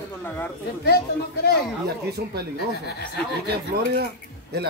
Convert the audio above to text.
Los lagartos. Respeto, no creen. Y aquí son peligrosos. Es que en Florida el